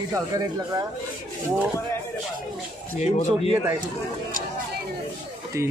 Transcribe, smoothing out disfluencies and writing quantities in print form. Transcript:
हल्का रेट लग रहा है वो 300 की है, 250।